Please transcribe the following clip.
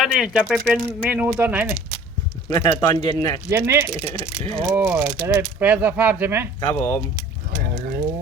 นี่จะไปเป็นเมนูตอนไหนนี่ ตอนเย็นนะ เย็นนี้ โอ้จะได้แปรสภาพใช่ไหม ครับผม โอ้โห